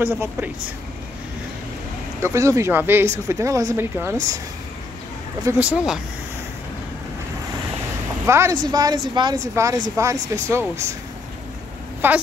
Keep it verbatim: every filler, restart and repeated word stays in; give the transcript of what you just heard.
Depois eu volto pra isso. Eu fiz um vídeo uma vez que eu fui dentro das Lojas Americanas. Eu fui com o celular. Várias e várias e várias e várias e várias pessoas fazem.